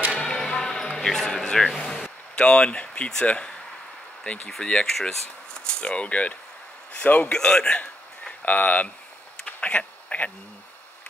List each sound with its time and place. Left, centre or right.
0.2 s basketball bounce: centre
2.3 s speech: left
7.3 s a man's voice: centre
8.5 s speech: left
9.6 s a sound: left